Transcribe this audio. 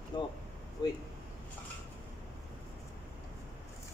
No, wait.